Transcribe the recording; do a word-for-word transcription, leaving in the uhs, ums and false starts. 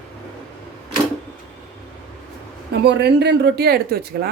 நம்ம ஒரு ரெண்டு ரெண்டு ரொட்டியாக எடுத்து வச்சுக்கலாம்.